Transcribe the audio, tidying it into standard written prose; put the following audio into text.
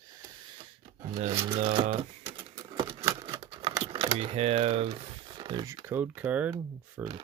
And then we have, there's your code card for the